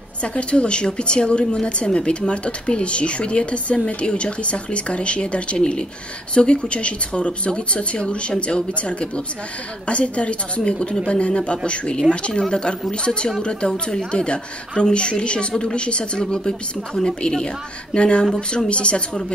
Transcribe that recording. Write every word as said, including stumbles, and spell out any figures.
საქართველოში ოფიციალური მონაცემებით მარტო თბილისში შვიდი ათასზე მეტი ოჯახი სახლის გარეშეა დარჩენილი. ზოგი ქუჩაში ცხოვრობს, ზოგიც სოციალური შემწეობით სარგებლობს. ასეთ რიცხვს მიეკუთვნება ნანა პაპოშვილი, მარჩენალდაკარგული სოციალურად დაუცველი დედა, რომლის შვილი შეზღუდული შესაძლებლობების მქონე პირია. ნანა ამბობს, რომ მისი საცხოვრებელი.